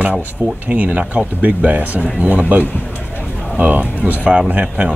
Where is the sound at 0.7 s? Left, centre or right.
Right.